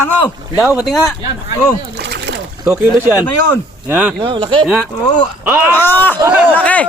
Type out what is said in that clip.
Daw, pati nga. Oh. 2 kilos yan. Ano yun? Yan. Laki. Yan. Oo. Ah! Laki!